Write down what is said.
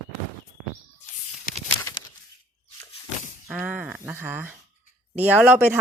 นะคะ เดี๋ยวเราไปท